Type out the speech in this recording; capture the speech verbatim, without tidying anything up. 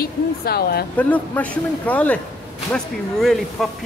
Sweet and sour. But look, mushroom and garlic must be really popular.